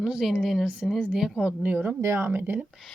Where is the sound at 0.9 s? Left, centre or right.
Centre.